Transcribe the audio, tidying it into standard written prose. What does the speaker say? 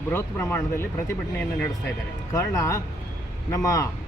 ಬೃಹತ್ ಪ್ರಮಾಣದಲ್ಲಿ ಪ್ರತಿಭಟನೆಯನ್ನು ನಡೆಸ್ತಾ ಇದ್ದಾರೆ. ಕಾರಣ ನಮ್ಮ